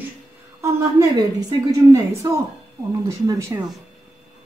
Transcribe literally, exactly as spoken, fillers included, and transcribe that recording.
Allah ne verdiyse, gücüm neyse o. Onun dışında bir şey yok.